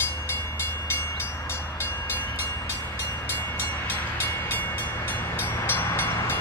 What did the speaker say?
(no speech)